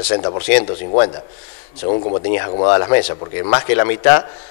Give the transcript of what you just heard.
60%, 50%, según cómo tenías acomodadas las mesas, porque más que la mitad.